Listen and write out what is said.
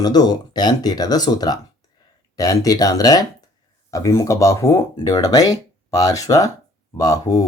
ಅನ್ನೋದು ಟ್ಯಾನ್ ತೀಟಾದ ಸೂತ್ರ. Tan theta ಅಂದರೆ ಅಭಿಮುಖ ಬಾಹು ಡಿವೈಡ್ ಬೈ ಪಾರ್ಶ್ವ ಬಾಹು.